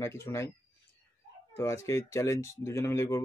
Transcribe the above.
না কিছু নাই। তো আজকে চ্যালেঞ্জ দুজনে মিলে করবো।